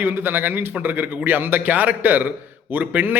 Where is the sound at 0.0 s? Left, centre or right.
Right.